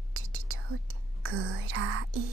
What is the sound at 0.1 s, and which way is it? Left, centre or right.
Whispering, right.